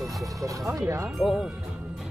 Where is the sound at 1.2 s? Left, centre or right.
Centre.